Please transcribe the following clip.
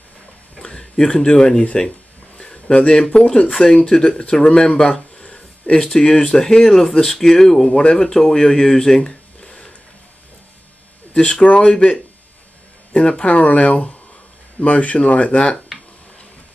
You can do anything. Now the important thing to remember is to use the heel of the skew or whatever tool you're using. Describe it in a parallel motion like that.